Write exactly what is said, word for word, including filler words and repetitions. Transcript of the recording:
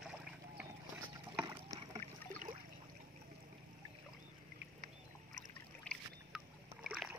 (no speech)